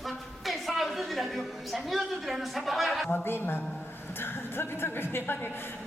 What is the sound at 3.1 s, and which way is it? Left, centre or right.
A woman's voice, left.